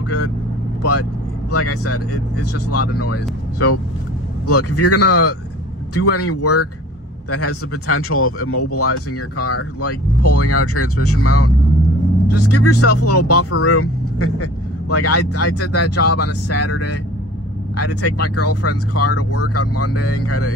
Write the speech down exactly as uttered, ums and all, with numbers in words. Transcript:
Good, but like I said, it, it's just a lot of noise. So look, if you're gonna do any work that has the potential of immobilizing your car, like pulling out a transmission mount, just give yourself a little buffer room. Like I, I did that job on a Saturday. I had to take my girlfriend's car to work on Monday and kind of